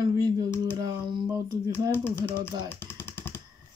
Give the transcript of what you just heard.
Il video dura un botto di tempo, però dai.